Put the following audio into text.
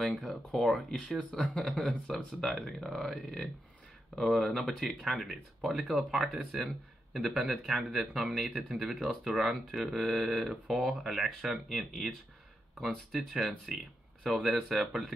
Core issues, subsidizing. Number two, candidates. Political parties and independent candidate nominated individuals to run for election in each constituency. So there's a political